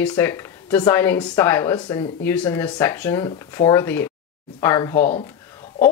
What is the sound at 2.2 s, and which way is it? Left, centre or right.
Speech, centre.